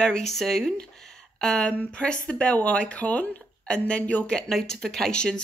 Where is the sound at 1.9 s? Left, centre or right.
Centre.